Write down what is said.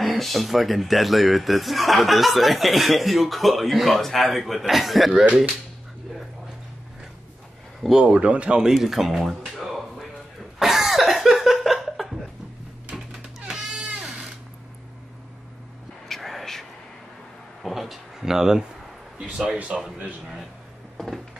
I'm fucking deadly with this thing. You cause havoc with that thing. You ready? Yeah. Whoa, don't tell me to come on. Let's go. I'm waiting on you. Trash. What? Nothing. You saw yourself in vision, right?